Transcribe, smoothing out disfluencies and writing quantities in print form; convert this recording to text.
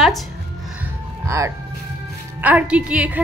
আর আর কি কি এখানে।